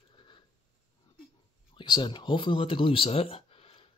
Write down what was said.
Like I said, hopefully let the glue set.